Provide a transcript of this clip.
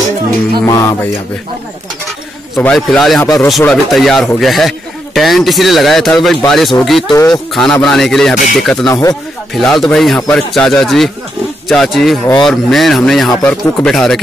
माँ भाई यहाँ पे। तो भाई फिलहाल यहाँ पर रसोड़ा भी तैयार हो गया है। टेंट इसीलिए लगाया था भाई बारिश होगी तो खाना बनाने के लिए यहाँ पे दिक्कत ना हो। फिलहाल तो भाई यहाँ पर चाचा जी, चाची और मेन हमने यहाँ पर कुक बैठा रखे।